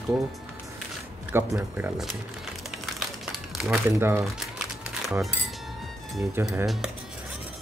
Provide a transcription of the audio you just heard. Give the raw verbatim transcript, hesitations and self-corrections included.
को कप में आपके डालना चाहिए, not in the. और ये जो है।